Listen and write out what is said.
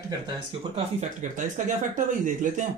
करता है, इसके ऊपर काफी इफेक्ट करता है। इसका क्या इफेक्ट है भाई देख लेते हैं।